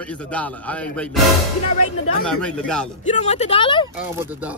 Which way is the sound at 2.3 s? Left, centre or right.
Centre.